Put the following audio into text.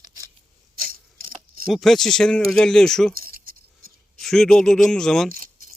Bu pet şişenin özelliği şu. Suyu doldurduğumuz zaman